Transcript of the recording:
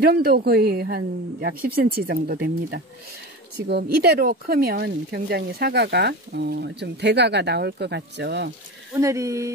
지름도 거의 한 약 10cm 정도 됩니다. 지금 이대로 크면 굉장히 사과가 좀 대과가 나올 것 같죠. 오늘이